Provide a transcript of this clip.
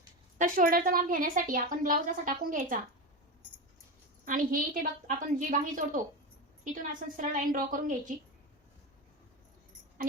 तर शोल्डरचं माप घेण्यासाठी आपण ब्लाऊज असा टाकून घ्यायचा आणि हे इथे बघ, आपण जी बाही जोडतो तिथून असं सरळ लाईन ड्रॉ करून घ्यायची. आणि